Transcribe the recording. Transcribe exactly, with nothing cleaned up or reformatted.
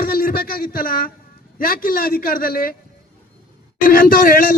ಇರ್ಬೇಕಾಗಿತ್ತಲ್ಲ, ಯಾಕಿಲ್ಲ ಅಧಿಕಾರದಲ್ಲಿ ಅಂತವ್ರು ಹೇಳಲ್ಲ.